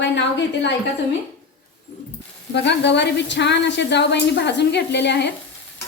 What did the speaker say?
नाव घेतील, ऐका तुम्ही. बघा, गवारी बी छान असे जाऊबाईंनी भाजून घेतलेले आहेत.